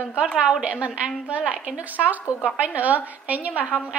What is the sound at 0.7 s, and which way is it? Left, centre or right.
A woman's voice, right.